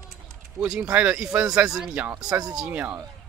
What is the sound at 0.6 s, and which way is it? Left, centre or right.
Speech, centre.